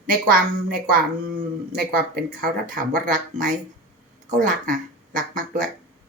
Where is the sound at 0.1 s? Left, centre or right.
Right.